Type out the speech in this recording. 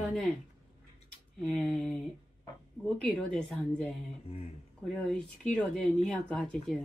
はね、5キロで3000円。これを1キロで280円。